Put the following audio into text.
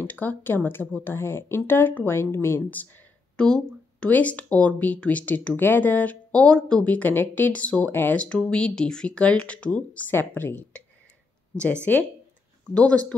का क्या मतलब होता है? Intertwined means to twist or be twisted together or to be connected so as to be difficult to separate. जैसे दो वस्तु।